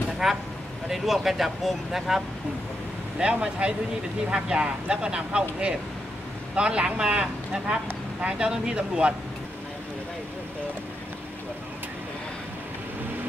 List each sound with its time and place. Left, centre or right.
0.2 s speech: centre
3.2 s speech: right